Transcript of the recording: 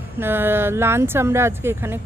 Lunch আমরা আজকে এখানে।